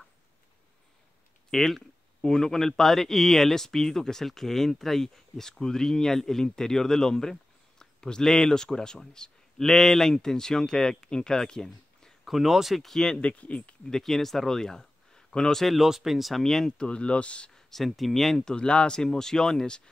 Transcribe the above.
Él, uno con el Padre y el Espíritu, que es el que entra y escudriña el interior del hombre, pues lee los corazones, lee la intención que hay en cada quien, conoce de quién está rodeado, conoce los pensamientos, los sentimientos, las emociones.